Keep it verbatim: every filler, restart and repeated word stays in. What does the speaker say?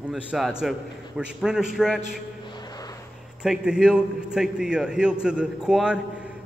On this side. So we're sprinter stretch, take the heel, take the uh, heel to the quad.